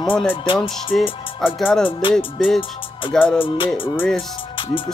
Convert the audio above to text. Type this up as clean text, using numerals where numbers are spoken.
On that dumb shit. I got a lit bitch. I got a lit wrist. You can.